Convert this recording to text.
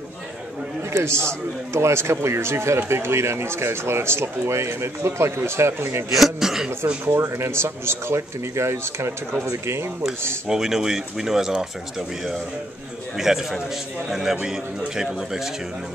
You guys, the last couple of years, you've had a big lead on these guys, let it slip away, and it looked like it was happening again in the third quarter, and then something just clicked, and you guys kind of took over the game. Well, we knew as an offense that we had to finish, and that we were capable of executing, and